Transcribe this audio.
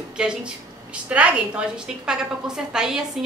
Que a gente estraga, então a gente tem que pagar pra consertar e assim.